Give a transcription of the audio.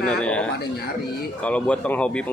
Sebenarnya. Ada yang nyari. Kalau buat penghobi.